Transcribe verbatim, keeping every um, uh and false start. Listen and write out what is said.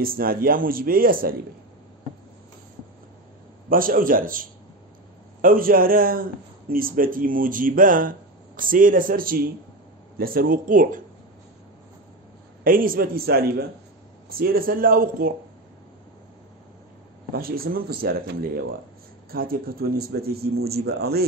ئیسناد یا موجبەیە یا سالبەیە. باشە ئەو جارە چی؟ ئەو جارە نیسبەتی موجیبە قسەیە لەسەر چی؟ لەسەر وقوع. ئەی نیسبەتی سالبە قسەیە لەسەر لا وقوع. باشە ئێستا من پرسیارەکەم لێیەوە، کاتێک کە تۆ نیسبەتێکی موجیبە ئەڵێ.